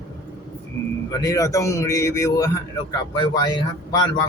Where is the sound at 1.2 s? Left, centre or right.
Centre.